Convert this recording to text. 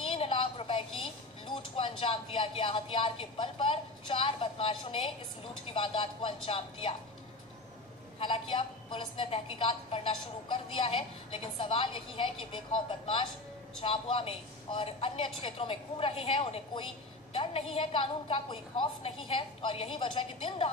3 लाख रुपए की लूट को अंजाम दिया गया। हथियार के बल पर 4 बदमाशों ने इस लूट की वारदात को अंजाम दिया। हालांकि अब पुलिस ने तहकीकात करना शुरू कर दिया है, लेकिन सवाल यही है कि बेखौफ बदमाश झाबुआ में और अन्य क्षेत्रों में घूम रहे हैं, उन्हें कोई डर नहीं है, कानून का कोई खौफ नहीं है और यही वजह है कि दिन।